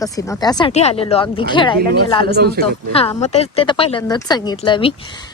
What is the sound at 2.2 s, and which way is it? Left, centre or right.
Speech, right.